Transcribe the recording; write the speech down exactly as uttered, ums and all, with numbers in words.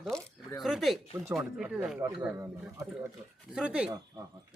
శృతి. కొంచెం అటు అటు అటు అటు అటు. శృతి. ఆ, ఆ, ఆ.